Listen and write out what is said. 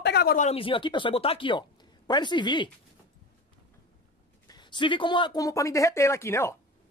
Vou pegar agora o aramezinho aqui, pessoal, e botar aqui, ó. Pra ele servir. Servir como pra me derreter ele aqui, né, ó.